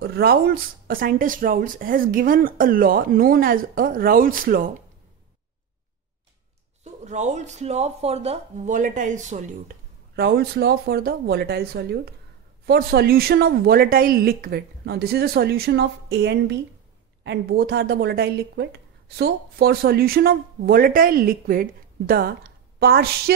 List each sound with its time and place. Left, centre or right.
0.0 s speech: right
6.8 s speech: right